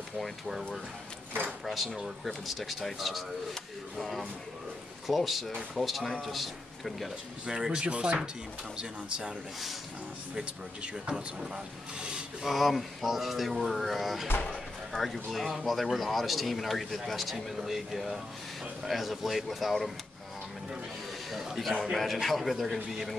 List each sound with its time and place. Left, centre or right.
0.2 s speech: centre
2.2 s speech: centre
5.0 s a man's voice: centre
7.4 s speech: centre
10.3 s speech: right
12.4 s speech: centre
21.3 s a sound: centre
21.9 s speech: centre